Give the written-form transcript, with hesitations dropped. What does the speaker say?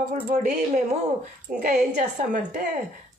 పప్పుల పొడి మేము ఇంకా ఏం చేస్తామంటే.